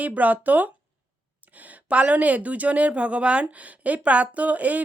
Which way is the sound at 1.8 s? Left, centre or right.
Right.